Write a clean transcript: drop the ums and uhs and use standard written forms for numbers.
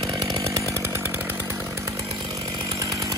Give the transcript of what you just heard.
(no speech)